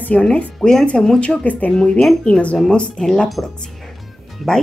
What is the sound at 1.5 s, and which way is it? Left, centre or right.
Speech, left.